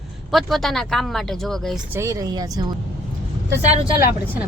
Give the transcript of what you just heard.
પોતપોતાના કામ માટે જોવો ગઈશ જઈ રહ્યા છે. હું તો સારું, ચાલો આપણે છે ને.